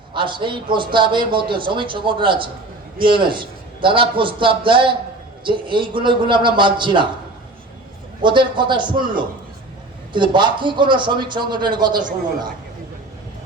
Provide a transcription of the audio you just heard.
আর সেই প্রস্তাবের মধ্যে শ্রমিক সংগঠন আছে বিএমএস, তারা প্রস্তাব দেয় যে এইগুলো আমরা মানছি না। ওদের কথা শুনলো, কিন্তু বাকি কোনো শ্রমিক সংগঠনের কথা শুনলো না।